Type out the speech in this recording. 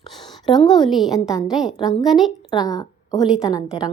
ರಂಗ ಹುಲಿ ಅಂತ ಅಂದರೆ ರಂಗನೇ ಹೊಲಿತಾನಂತೆ.